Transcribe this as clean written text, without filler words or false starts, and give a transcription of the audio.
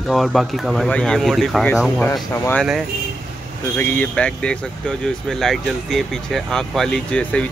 और बाकी का भाई मैं आगे दिखा रहा हूँ। सामान है, जैसे कि ये बैग देख सकते हो जो इसमें लाइट जलती है पीछे आँख वाली, जैसे भी।